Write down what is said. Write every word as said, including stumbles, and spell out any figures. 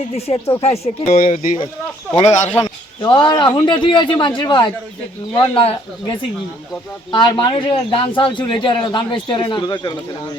দিছে তো খাইছে। কোনো তোর হুন্ডে তুই আছে মানুষের ভাই না গেছি কি আর মানুষের ধান চাল চুলে পারে না, ধান বেচতে পারে না।